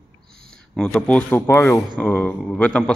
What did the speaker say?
Вот апостол Павел в этом